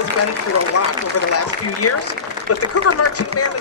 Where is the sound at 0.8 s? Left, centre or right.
Left.